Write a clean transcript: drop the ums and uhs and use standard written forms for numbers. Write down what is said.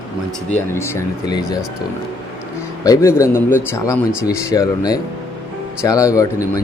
మంచిది అనే విషయాన్ని తెలియజేస్తున్నాను. బైబిల్ గ్రంథంలో చాలా మంచి విషయాలు ఉన్నాయి. చాలా వాటిని.